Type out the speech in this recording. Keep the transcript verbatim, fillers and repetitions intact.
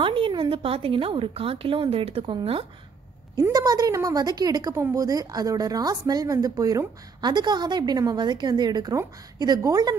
Onion வந்து பார்த்தீங்கன்னா ஒரு கால் கிலோ வந்து எடுத்துக்கோங்க. இந்த மாதிரி நம்ம வதக்கி எடுக்க போகும்போது அதோட ரா ஸ்மெல் வந்து போயிடும். அதுக்காக தான் இப்படி நம்ம வதக்கி வந்து எடுக்கிறோம். இது கோல்டன்.